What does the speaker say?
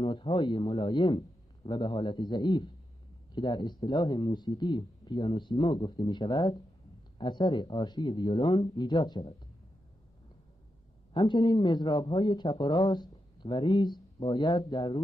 نوت‌های ملایم و به حالت ضعیف که در اصطلاح موسیقی پیانوسیمو گفته می شود، اثر آرشی ویولون ایجاد شود. همچنین مضراب‌های چپ و راست و ریز باید در روی.